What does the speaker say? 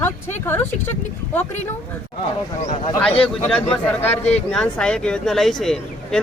હક છે ખરો શિક્ષકની નોકરીનું? આજે ગુજરાતમાં સરકાર જે જ્ઞાન સહાયક યોજના લઈ છે.